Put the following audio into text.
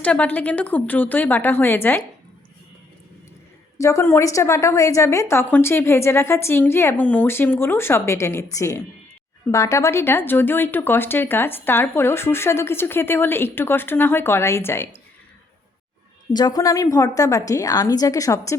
বাটলে কিন্তু খুব দ্রুতই বাটা হয়ে যায়। যখন মরিচটা বাটা হয়ে যাবে তখন সেই ভেজে রাখা চিংড়ি এবং মৌসিমগুলো সব বেটে নিচ্ছি। বাটাবাটিটা যদিও একটু কষ্টের কাজ, তারপরেও সুস্বাদু কিছু খেতে হলে একটু কষ্ট না হয় করাই যায়। যখন আমি ভর্তা বাটি, আমি যাকে সবচেয়ে